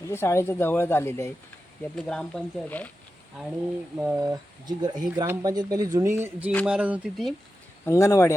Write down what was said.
म्हणजे शाळेच्या जवळच आलेली आहे. ही आपली ग्रामपंचायत आहे आणि ही ग्रामपंचायत पहिली जुनी जी इमारत होती ती अंगणवाडी.